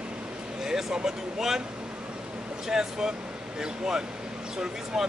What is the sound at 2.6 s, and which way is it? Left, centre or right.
Speech, centre.